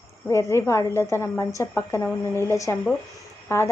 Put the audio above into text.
వెర్రివాడిలా తన మంచం పక్కన ఉన్న నీళ్ళచెంబు.